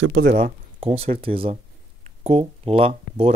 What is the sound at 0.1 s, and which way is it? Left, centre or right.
Speech, right.